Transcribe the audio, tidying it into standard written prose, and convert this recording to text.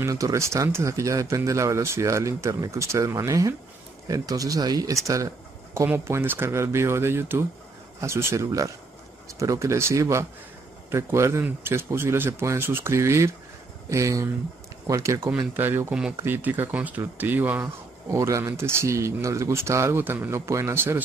Minutos restantes, aquí ya depende de la velocidad del internet que ustedes manejen. Entonces ahí está cómo pueden descargar videos de YouTube a su celular. Espero que les sirva. Recuerden, si es posible se pueden suscribir. Cualquier comentario como crítica constructiva o realmente si no les gusta algo también lo pueden hacer.